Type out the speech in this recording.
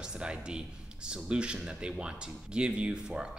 ID solution that they want to give you for